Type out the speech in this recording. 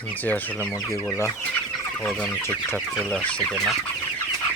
যে আসলে মুরগিগুলা ওজন ঠিকঠাক চলে আসছে কিনা।